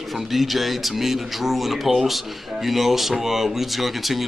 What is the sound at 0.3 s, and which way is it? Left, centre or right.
Speech, centre.